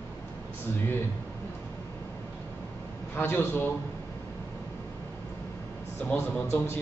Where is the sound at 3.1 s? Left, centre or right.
Left.